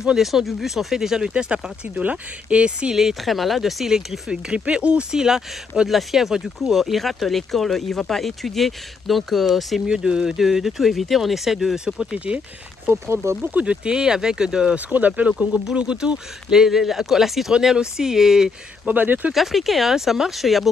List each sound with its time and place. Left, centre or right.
0.0 s speech: centre
1.3 s speech: centre
3.0 s speech: centre
9.8 s speech: centre
12.9 s speech: right
13.4 s speech: right
13.8 s speech: centre
14.9 s speech: right; by 18.5 s centre
18.9 s speech: right
19.3 s speech: centre